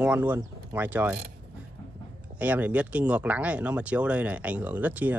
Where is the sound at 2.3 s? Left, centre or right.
Centre.